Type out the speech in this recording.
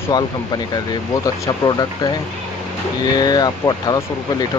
स्वाल कंपनी का है, बहुत अच्छा प्रोडक्ट है। ये आपको 1800 रुपये लीटर।